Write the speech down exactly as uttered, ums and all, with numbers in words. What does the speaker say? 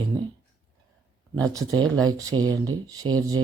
నచ్చితే లైక్ చేయండి, షేర్ చేయండి.